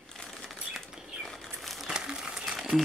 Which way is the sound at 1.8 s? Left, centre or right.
Centre.